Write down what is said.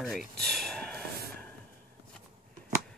Alright.